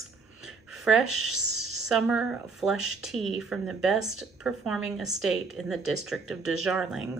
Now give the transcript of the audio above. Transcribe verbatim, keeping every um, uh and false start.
Fresh summer flush tea from the best performing estate in the district of Darjeeling.